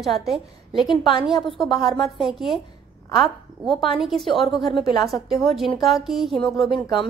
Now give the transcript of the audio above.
चाहते, लेकिन पानी आप उसको बाहर मत फेंकिए। आप वो पानी किसी और को घर में पिला सकते हो जिनका कि हीमोग्लोबिन कम।